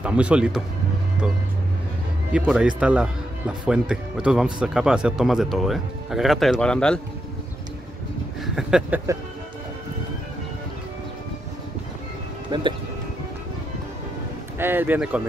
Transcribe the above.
Está muy solito todo. Y por ahí está la fuente. Ahorita nos vamos a sacar para hacer tomas de todo, ¿eh? Agárrate del barandal. Vente. Él viene conmigo.